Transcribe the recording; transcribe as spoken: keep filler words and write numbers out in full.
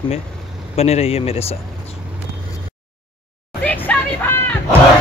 में बने रहिए मेरे साथ। शिक्षा विभाग।